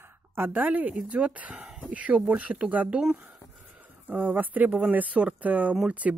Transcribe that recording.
А далее идет еще больше тугодум, востребованный сорт мульти.